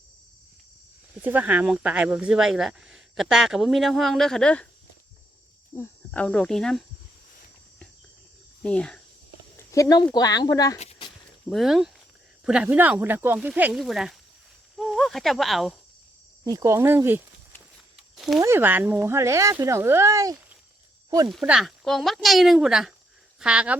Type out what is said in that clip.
ไปสิว่าหามองตายบ่ไปสิว่าอีกแล้วกระตากับบ่มีน้ำห้องเด้อค่ะเด้อ เอาดอกนี้น้ำ เนี่ย เฮ็ดนมกวางพุ่นนะ เบิ้ง พุ่นนะพี่น้องพุ่นนะกองที่เพ่งอยู่พุ่นนะ โอ้เขาเจ้าบ่เอา นี่กองหนึงพี่ โอ้ยหวานหมูเฮาแล้วพี่น้องเอ้ย พุ่นพุ่นน่ะกองบักใหญ่หนึงพุ่นน่ะ ขากับ